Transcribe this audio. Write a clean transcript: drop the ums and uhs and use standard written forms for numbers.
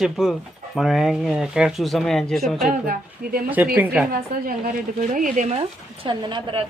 చెప్పు, మనం ఏం ఎక్కడ చూసామో ఏం చేసామో చెప్పు. చెప్పు ఇదేమో శ్రీ ఇంకా. శ్రీనివాస జంగారెడ్డిగూడెం, ఇదేమో చందన.